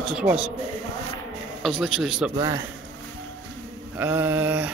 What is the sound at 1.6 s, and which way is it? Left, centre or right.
Speech, centre.